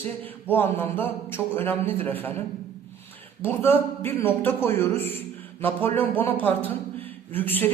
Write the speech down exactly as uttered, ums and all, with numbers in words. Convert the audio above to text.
Bu anlamda çok önemlidir efendim. Burada bir nokta koyuyoruz. Napolyon Bonaparte'ın yükseliş